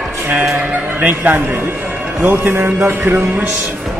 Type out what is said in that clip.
Renklendirdik. Yol kenarında kırılmış